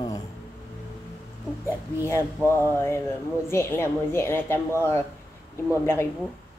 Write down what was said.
Tapi hampa muzik lah tambah 15,000.